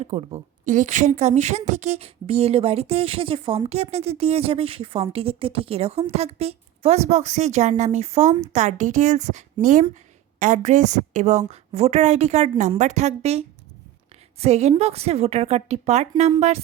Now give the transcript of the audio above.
করব। Election commission থেকে BLO বাড়িতে এসে যে ফর্মটি আপনাদের দিয়ে যাবে, সেই ফর্মটি দেখতে ঠিক এরকম থাকবে। ফার্স্ট বক্সে যার নামে ফর্ম তার details, name, address এবং voter ID card number থাকবে। সেকেন্ড বক্সে ভোটার কার্ডটি পার্ট নাম্বার।